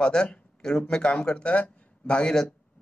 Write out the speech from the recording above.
Father के रूप में काम करता है। भागीरथ।